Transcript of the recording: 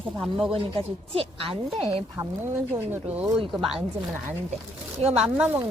밥 먹으니까 좋지? 안 돼. 밥 먹는 손으로 이거 만지면 안 돼. 이거 맘마 먹는.